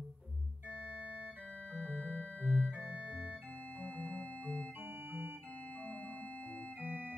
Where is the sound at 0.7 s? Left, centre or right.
Right.